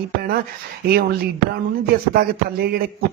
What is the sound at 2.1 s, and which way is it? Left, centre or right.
Speech, right.